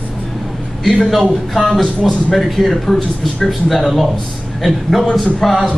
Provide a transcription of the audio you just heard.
Even though Congress forces Medicare to purchase prescriptions at a loss. And no one's surprised.